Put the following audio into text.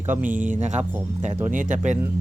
ก็มีนะครับผมแต่ตัวนี้จะเป็น